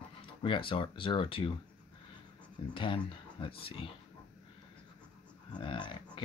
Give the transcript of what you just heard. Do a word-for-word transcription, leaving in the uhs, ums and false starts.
We got zero, two, and ten. Let's see. Okay.